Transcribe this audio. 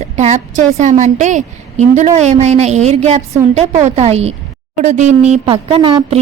Tap చేసామంటే ఇందులో ఏమైనా ఎయిర్ గ్యాప్స్ ఉంటే పోతాయి. ఇప్పుడు దీన్ని పక్కన.